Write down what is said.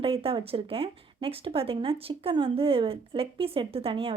ரைத்தா வச்சுருக்கேன். நெக்ஸ்ட்டு பார்த்திங்கன்னா சிக்கன் வந்து லெக் பீஸ் எடுத்து தனியாக.